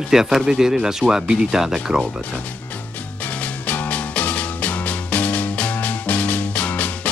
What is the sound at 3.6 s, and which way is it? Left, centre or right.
Music, left.